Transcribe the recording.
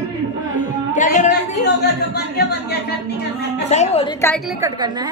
क्या कर रहे हो? होगा जो बन गया बन गया, कट नहीं करना है। सही बोल रही, काय के लिए कट करना है?